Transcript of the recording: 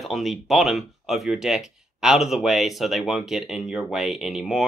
On the bottom of your deck out of the way so they won't get in your way anymore.